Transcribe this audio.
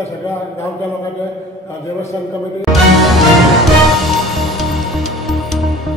सगळ्या गांवच्या लोकांचे देवस्थान कमिटी.